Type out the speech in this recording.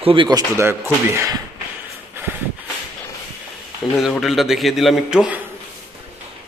খুবই কষ্টদায়ক, খুবই। হোটেলটা দেখিয়ে দিলাম একটু।